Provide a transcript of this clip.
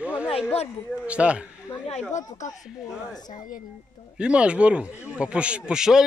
Imam ja i borbu. Šta? Imam ja i borbu kako se bu sa jednim. Imaš borbu? Pa pošalji.